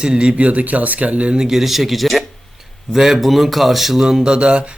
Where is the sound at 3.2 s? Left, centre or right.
Centre.